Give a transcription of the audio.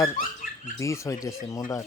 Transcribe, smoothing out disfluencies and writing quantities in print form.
বীজ হইতেছে মূলার।